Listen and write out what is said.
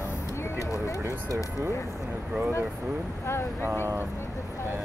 The people who produce their food and who grow their food.